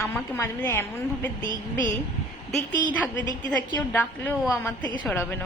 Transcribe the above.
আমাকে মাঝে মাঝে এমনভাবে দেখবে, দেখতেই থাকবে, দেখতেই থাকবে, কেউ ডাকলেও ও আমার থেকে সরাবে না।